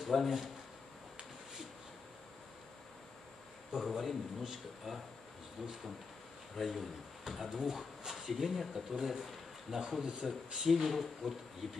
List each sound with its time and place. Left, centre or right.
0.0 s speech: centre
3.7 s speech: centre